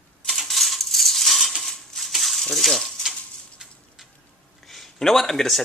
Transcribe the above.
Where'd it go? You know what? I'm going to set